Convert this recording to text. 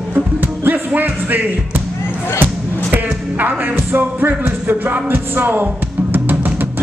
This Wednesday, and I am so privileged to drop this song.